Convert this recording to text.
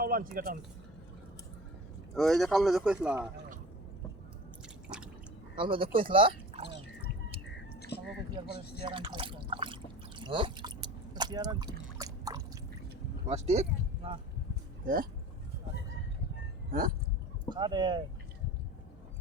আনছি কাটান। ওই যে কালো যে কইসলা, কালো যে কইসলা। হ্যাঁ। হ্যাঁ, প্লাস্টিক না। হ্যাঁ হ্যাঁ। কাটে।